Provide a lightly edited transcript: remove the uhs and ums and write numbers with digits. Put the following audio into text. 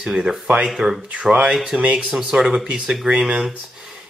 To either fight or try to make some sort of a peace agreement.